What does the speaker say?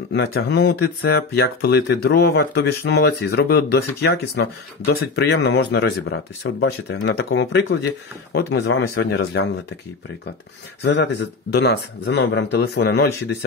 Натягнути цеп, як пилити дрова. Тобі ж, ну, молодці, зробили досить якісно, досить приємно можна розібратися. От бачите, на такому прикладі, от ми з вами сьогодні розглянули такий приклад. Звертайтеся до нас за номером телефона 060.